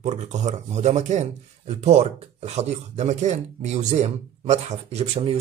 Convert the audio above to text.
برج القاهرة، ما هو ده مكان. ال park الحديقة ده مكان. Museum متحف، Egyptian.